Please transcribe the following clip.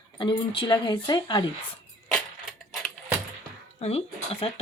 आणि उंचीला घ्यायचं आहे 2.5 आणि असा.